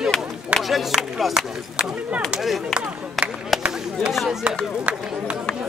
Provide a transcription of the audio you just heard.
On gèle sur place. Allez.